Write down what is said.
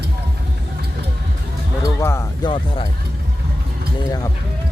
ไม่รู้ว่ายอดเท่าไหร่ นี่นะครับ